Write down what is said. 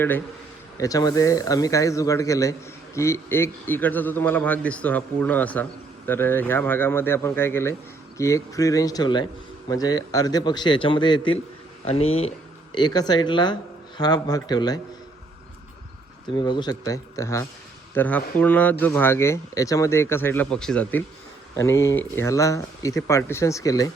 आहे. याच्यामध्ये आम्ही काय जुगाड केलं आहे की एक इकडचा जो तुम्हाला भाग दिसतो हा पूर्ण असा, तर ह्या भागामध्ये आपण काय केलं आहे की एक फ्री रेंज ठेवला आहे, म्हणजे अर्धे पक्षी याच्यामध्ये येतील आणि एका साईडला हा भाग ठेवला आहे, तुम्ही बघू शकताय. तर हा पूर्ण जो भाग आहे याच्यामध्ये एका साईडला पक्षी जातील आणि ह्याला इथे पार्टिशन्स केले.